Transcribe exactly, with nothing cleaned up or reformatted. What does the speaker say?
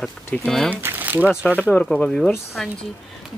ठीक है मैम, पूरा शर्ट पे वर्क होगा व्यूअर्स। हाँ जी।